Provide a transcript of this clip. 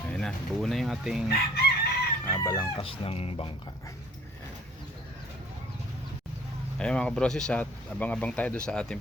Ayan na, buo na yung ating balangkas ng bangka. Ayan. Ayan mga kabrosis, at abang-abang tayo doon sa ating